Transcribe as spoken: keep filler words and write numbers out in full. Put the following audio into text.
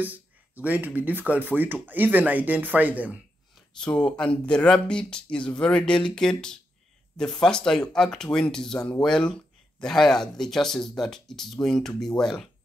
It's going to be difficult for you to even identify them. So, and the rabbit is very delicate. The faster you act when it is unwell, the higher the chances that it is going to be well.